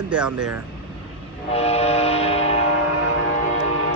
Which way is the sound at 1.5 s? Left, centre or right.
Left.